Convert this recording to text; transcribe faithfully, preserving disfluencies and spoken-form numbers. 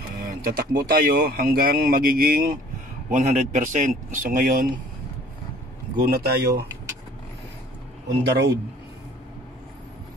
Uh, tatakbo tayo hanggang magiging one hundred percent. So ngayon, go na tayo on the road.